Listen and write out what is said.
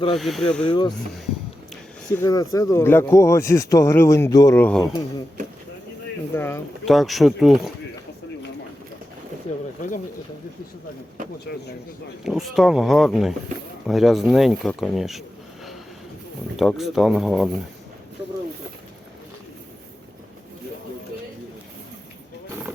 Раз Днепре привез. Всі говорять, це дорого. Для когось і 100 гривень дорого. Да. Так що тут Спасибо, брат. Пойдем, это 2000 занят. Хочешь, Ну, стан гарний. Грязненько, звісно. Так, стан гарний. Доброе утро.